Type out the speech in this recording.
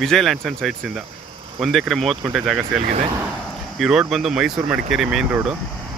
Vijay lands and ಸೈಟ್ಸಿಂದ 1 ಎಕರೆ 30 ಗುಂಟೆ ಜಾಗ ಸೇಲ್ಗಿದೆ. ಈ ರೋಡ್ ಬಂದು ಮೈಸೂರು ಮಡಿಕೇರಿ ಮೇನ್ ರೋಡು.